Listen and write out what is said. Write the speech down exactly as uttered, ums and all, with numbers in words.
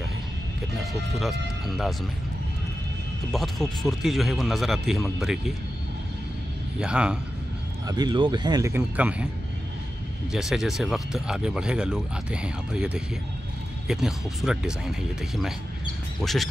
है कितने खूबसूरत अंदाज़ में। तो बहुत खूबसूरती जो है वो नज़र आती है मकबरे की। यहाँ अभी लोग हैं लेकिन कम हैं, जैसे जैसे वक्त आगे बढ़ेगा लोग आते हैं यहाँ पर। ये देखिए कितनी खूबसूरत डिज़ाइन है। ये देखिए, मैं कोशिश।